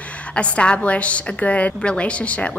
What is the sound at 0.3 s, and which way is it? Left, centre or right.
A woman's voice, left.